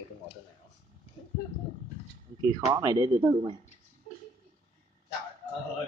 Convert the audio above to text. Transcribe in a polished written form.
Tôi ngồi tôi não. Con kia khó mày, để từ từ mày. Trời ơi.